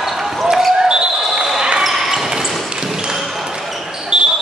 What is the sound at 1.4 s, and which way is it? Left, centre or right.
Basketball bounce, centre.